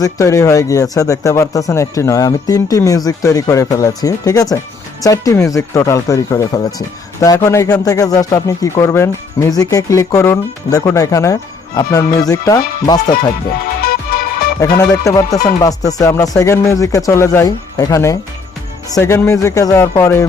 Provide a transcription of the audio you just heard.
তৈরি হয়ে গিয়েছে, দেখতে পারতেছেন একটি নয়, আমি তিনটি মিউজিক তৈরি করে ফেলেছি, ঠিক আছে? চারটি মিউজিক টোটাল তৈরি করে ফেলেছি। তো এখন এখান থেকে জাস্ট আপনি কি করবেন, মিউজিকে ক্লিক করুন। দেখুন এখানে আপনার মিউজিকটা বাজতে থাকবে। এখানে দেখতে পারতেছেন বাজতেছে। আমরা সেকেন্ড মিউজিকে চলে যাই। এখানে সেকেন্ড মিউজিকে যাওয়ার পর এই